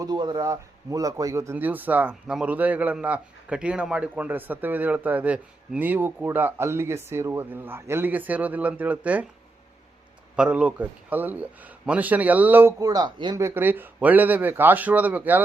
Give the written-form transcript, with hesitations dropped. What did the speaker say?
ಓದುವುದರ ಮೂಲಕ ಇವತ್ತಿನ ದಿವಸ ನಮ್ಮ ಹೃದಯಗಳನ್ನು ಕಠಿಣ ಮಾಡಿಕೊಂಡ್ರೆ, ಸತ್ಯವೇದ ಹೇಳ್ತಾ ಇದೆ, ನೀವು ಕೂಡ ಅಲ್ಲಿಗೆ ಸೇರುವುದಿಲ್ಲ. ಎಲ್ಲಿಗೆ ಸೇರುವುದಿಲ್ಲ ಅಂತ ಹೇಳುತ್ತೆ? ಪರಲೋಕಕ್ಕೆ. ಹಲ್ಲೆಲೂಯ. ಮನುಷ್ಯನಿಗೆ ಎಲ್ಲವೂ ಕೂಡ ಏನು ಬೇಕು ರೀ? ಒಳ್ಳೆಯದೇ ಬೇಕು, ಆಶೀರ್ವಾದ ಬೇಕು. ಯಾರು.